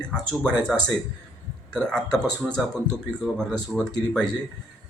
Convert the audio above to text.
अचूक भरायचा असेल तर आत्तापासूनच आपण तो पीक विमा भरायला सुरुवात केली पाहिजे.